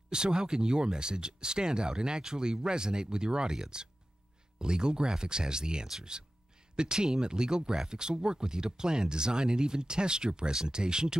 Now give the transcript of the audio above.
So how can your message stand out and actually resonate with your audience? Legal Graphics has the answers. The team at Legal Graphics will work with you to plan, design, and even test your presentation to